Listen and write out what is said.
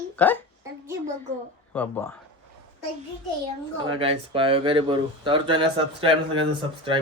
काय बाबा? चला गाईस, पाय वगैरे भरू. तर चॅनल सबस्क्राईब, सगळ्यांना सबस्क्राईब.